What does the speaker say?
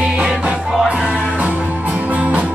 In the corner.